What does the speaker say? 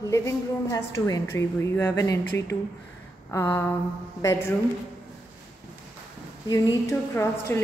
Living room has two entry. You have an entry to bedroom. You need to cross to.